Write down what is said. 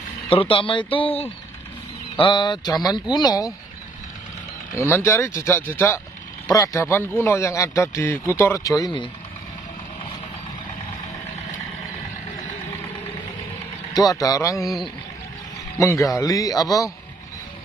Terutama itu zaman kuno, mencari jejak-jejak peradaban kuno yang ada di Kutorejo ini. Itu ada orang menggali apa?